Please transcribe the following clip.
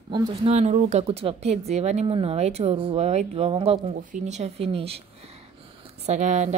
Moms vachina vanoruka kuti vapedze, vane munhu vavanga kungofinisha finisha. Saka.